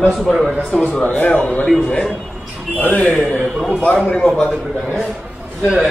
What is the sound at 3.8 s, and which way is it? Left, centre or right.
Speech, left.